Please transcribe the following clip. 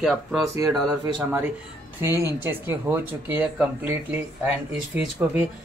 Approx ये dollar fish हमारी 3 inches की हो चुकी है कम्प्लीटली। एंड इस फिश को भी।